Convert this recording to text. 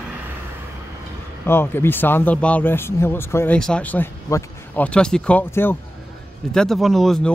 Oh, got a wee Sander bar restaurant here, looks quite nice actually. Or Twisted Cocktail. They did have one of those in the